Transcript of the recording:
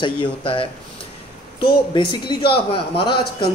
चाहिए होता है। तो बेसिकली जो हमारा आज।